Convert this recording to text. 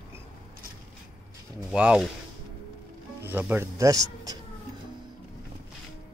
वाव, ज़बरदस्त।